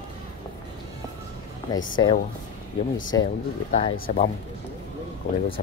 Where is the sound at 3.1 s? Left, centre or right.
Centre.